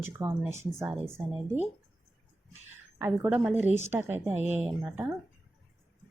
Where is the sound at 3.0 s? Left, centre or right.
Centre.